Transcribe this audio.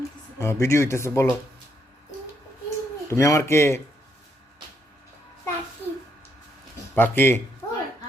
হ্যাঁ, ভিডিও হইতেছে, বলো। তুমি আমার কে? পাখি। পাখি।